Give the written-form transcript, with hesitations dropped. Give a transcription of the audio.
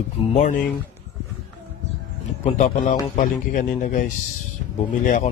Good morning. Nagpunta pala akong palengke kanina, guys. Bumili ako.